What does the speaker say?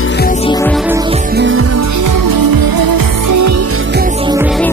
Close your eyes now.